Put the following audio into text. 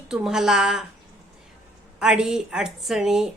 तुम्हाला अडी अडचणी.